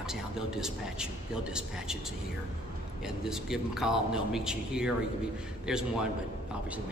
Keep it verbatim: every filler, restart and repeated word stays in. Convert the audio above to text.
Downtown, they'll dispatch you. They'll dispatch it to here. And just give them a call and they'll meet you here, or you can be, there's one, but obviously.